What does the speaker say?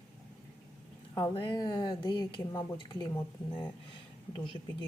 Але деяким, мабуть, клімат не дуже підійшов.